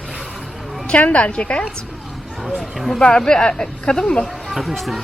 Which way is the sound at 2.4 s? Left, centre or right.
Centre.